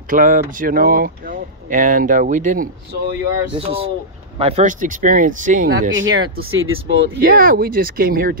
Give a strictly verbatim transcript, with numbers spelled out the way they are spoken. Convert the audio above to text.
Clubs, you know, and uh, we didn't. So you are This so my first experience seeing this. lucky Here to see this boat here. Yeah, we just came here.